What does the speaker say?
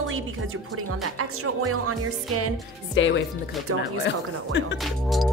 Because you're putting on that extra oil on your skin. Stay away from the coconut oil. Don't use coconut oil.